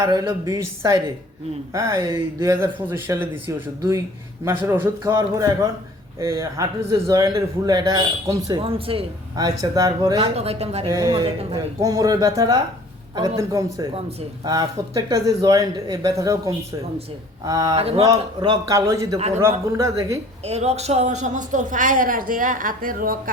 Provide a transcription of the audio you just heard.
আর হইলো 20/4-এ। হ্যাঁ, এই 2025 সালে দিছি ওষুধ। 2 মাসের ওষুধ খাওয়ার পরে এখন এই হাঁটুর যে জয়েন্টের ফুল এটা কমছে। কমছে। আচ্ছা, তারপরে ভাতও খাইতাম পারি, ঘুমও যাইতাম পারি। কোমরের ব্যথাটা আগের দিন কমছে। কমছে। আর প্রত্যেকটা যে জয়েন্ট এই ব্যথাটাও কমছে। কমছে। আর আগে রগ কালো হয়ে যেত, আগে রগগুলো দেখি। এই রগ সহ সমস্ত পায়ের আর যে হাতের রগ।